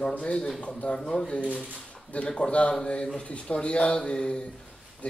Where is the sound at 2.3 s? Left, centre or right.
Left.